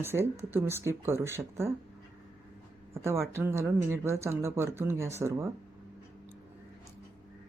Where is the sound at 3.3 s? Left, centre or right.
Centre.